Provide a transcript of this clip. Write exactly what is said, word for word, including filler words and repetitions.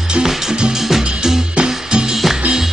(no speech)